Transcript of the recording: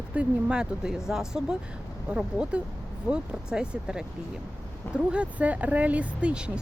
Ефективні методи і засоби роботи в процесі терапії. Друге – це реалістичність.